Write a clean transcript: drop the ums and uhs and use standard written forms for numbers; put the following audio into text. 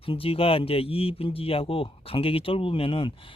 분지가 이제 이 분지하고 간격이 좁으면은